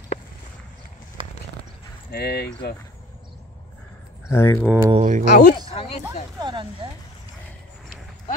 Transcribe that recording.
에이, 이거. 아이고, 이거. 아웃. 강했어.